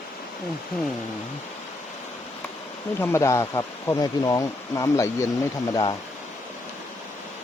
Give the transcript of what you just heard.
อื้อหือ ไม่ธรรมดาครับพ่อแม่พี่น้องน้ำไหลเย็นไม่ธรรมดา